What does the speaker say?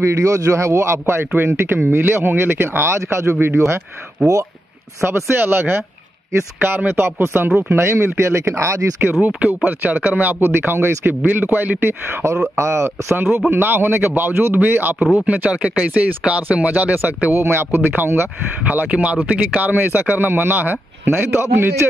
Video जो है वो आपको i20 के मिले होंगे, लेकिन आज का जो वीडियो है वो सबसे अलग है। इस कार में तो आपको सनरूफ नहीं मिलती है, लेकिन आज इसके रूफ के ऊपर चढ़कर मैं आपको दिखाऊंगा इसकी बिल्ड क्वालिटी और सनरूफ ना होने के बावजूद भी आप रूफ में चढ़ के कैसे इस कार से मज़ा ले सकते हो वो मैं आपको दिखाऊंगा। हालांकि मारुति की कार में ऐसा करना मना है, नहीं तो आप नीचे।